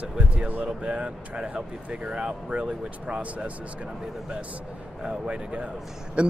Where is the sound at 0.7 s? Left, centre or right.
Right.